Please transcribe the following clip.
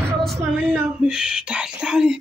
خلصنا منه. تعالي تعالي.